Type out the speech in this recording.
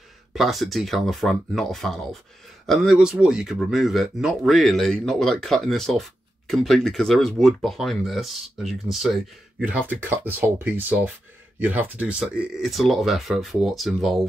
Plastic decal on the front, not a fan of. And then there was, well, you could remove it. Not really, not without cutting this off completely, because there is wood behind this, as you can see. You'd have to cut this whole piece off. You'd have to do so. It's a lot of effort for what's involved.